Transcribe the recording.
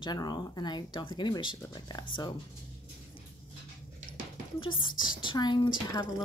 General, and I don't think anybody should live like that. So I'm just trying to have a little.